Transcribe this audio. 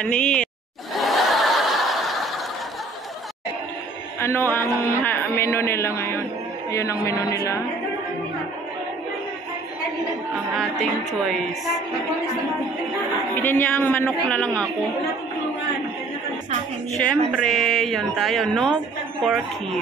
Ano ang menu nila ngayon? Ayun ang menu nila. Ang ating choice. Pili niya ang manok na lang ako. Siyempre, yun tayo. No pork here.